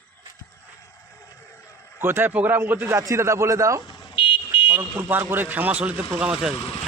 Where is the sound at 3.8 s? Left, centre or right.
Left.